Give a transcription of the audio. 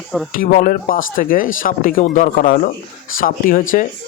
টিউবওয়েলের পাশ থেকে সাপটিকে উদ্ধার করা হলো। সাপটি হচ্ছে।